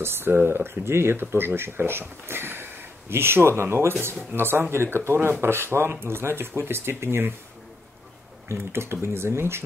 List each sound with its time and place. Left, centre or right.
0.0 s speech: right
8.5 s speech: right